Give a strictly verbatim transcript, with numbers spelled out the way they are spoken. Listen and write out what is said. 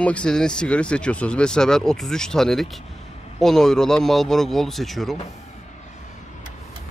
Almak istediğiniz sigarayı seçiyorsunuz. Mesela ben otuz üç tanelik on euro olan Marlboro Gold'u seçiyorum.